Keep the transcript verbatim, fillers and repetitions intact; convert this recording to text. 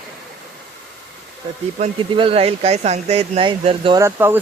तर ती पण किती वेळ राहील काय सांगता येत नाही. जर जोरात पाऊस.